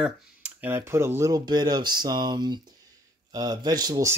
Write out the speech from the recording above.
And I put a little bit of some vegetable